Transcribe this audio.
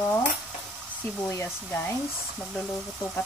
Sibuyas guys. Magluluto pa.